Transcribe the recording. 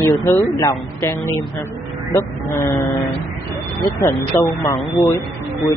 Nhiều thứ lòng trang nghiêm ha. Đức Nhất Thịnh tu mận vui.